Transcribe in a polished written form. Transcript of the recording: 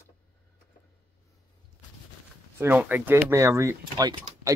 So, you know, it gave me a I